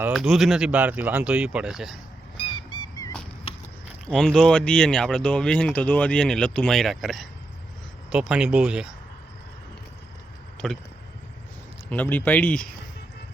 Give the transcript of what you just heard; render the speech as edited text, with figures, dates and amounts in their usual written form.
હવે દૂધ નથી બહારથી, વાંધો એ પડે છે. ઓમ દોવા દઈએ ને આપણે દોવા બેસીને તો દોવા દઈએ ને લત્તું માર્યા કરે. તોફાની બહુ છે, થોડીક નબળી પાડી.